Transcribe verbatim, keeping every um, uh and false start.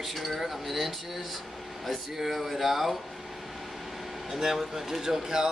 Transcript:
Sure I'm in inches. I zero it out, and then with my digital caliper.